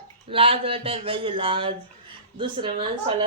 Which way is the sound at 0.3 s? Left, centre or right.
Right.